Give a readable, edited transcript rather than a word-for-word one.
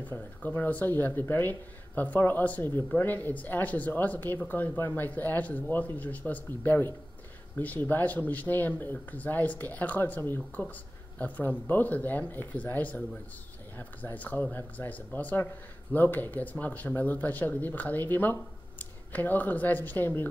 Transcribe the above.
From it. Also, you have to bury it. But for also, if you burn it, its ashes are also for calling like the ashes of all things are supposed to be buried. Somebody who cooks from both of them, a kazayis, in other words, say half kazayis cholav, half kazayis basar, loke gets malchus shemelot v'shagadi b'chalevimo.